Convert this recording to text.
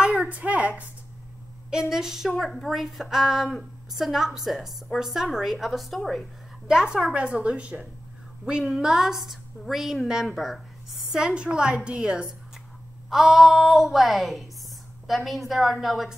Text in this short, brief synopsis or summary of a story. That's our resolution. We must remember central ideas always. That means there are no